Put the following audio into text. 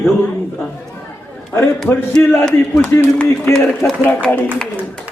घेऊन जा. अरे फरशी लादी पुशील मी, केर कचरा काढील मी.